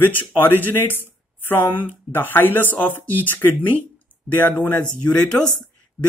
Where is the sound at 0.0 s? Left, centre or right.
Left.